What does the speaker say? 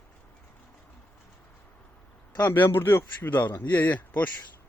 Tamam, ben burada yokmuş gibi davran. Ye ye. Boş ver.